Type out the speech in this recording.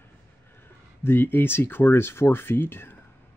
The AC cord is 4 feet.